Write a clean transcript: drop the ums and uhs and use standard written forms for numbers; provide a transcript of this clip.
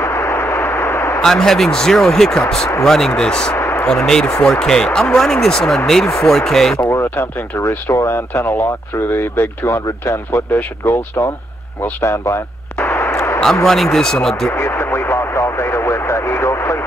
I'm having zero hiccups running this on a native 4K. I'm running this on a native 4K. We're attempting to restore antenna lock through the big 210-foot dish at Goldstone. We'll stand by. I'm running this on a... Houston, we've lost all data with Eagle. Please.